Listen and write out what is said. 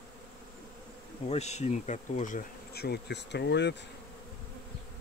Вощинка тоже пчелки строят.